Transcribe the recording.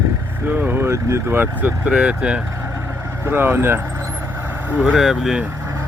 Сьогодні 23 травня у греблі.